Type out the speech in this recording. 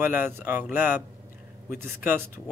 Well as our lab, we discussed.